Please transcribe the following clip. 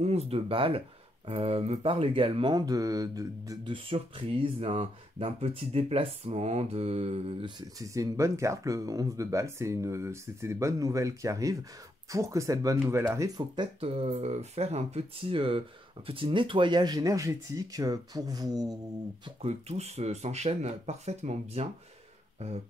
11 de balle me parle également de surprise, d'un petit déplacement. C'est une bonne carte, le 11 de balle, c'est des bonnes nouvelles qui arrivent. Pour que cette bonne nouvelle arrive, il faut peut-être faire un petit nettoyage énergétique pour que tout s'enchaîne parfaitement bien.